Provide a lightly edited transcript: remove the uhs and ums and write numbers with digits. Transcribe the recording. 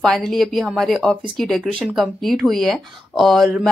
Finally अभी हमारे office की डेकोरेशन कंप्लीट हुई है और मैं।